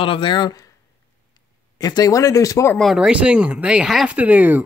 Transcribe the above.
Of their own. If they want to do SportMod racing, they have to do